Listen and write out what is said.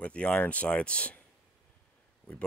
With the iron sights, we